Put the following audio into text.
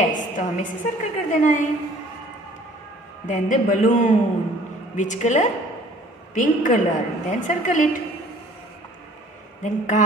Yes, तो हमें इसे सर्कल कर देना है। Then the balloon, which colour? Pink colour, then circle it. Then.